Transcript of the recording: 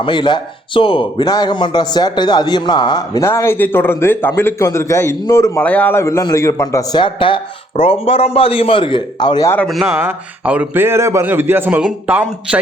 அமையல. ஸோ விநாயகம் பண்ணுற சேட்டை தான் அதிகம்னா, விநாயகத்தை தொடர்ந்து தமிழுக்கு வந்திருக்க இன்னொரு மலையாள வில்லன் நடிகர் பண்ணுற சேட்டை ரொம்ப ரொம்ப அதிகமாக இருக்குது. அவர் யார் அப்படின்னா, அவர் பேரே பாருங்கள் வித்தியாசமாக இருக்கும், டாம்.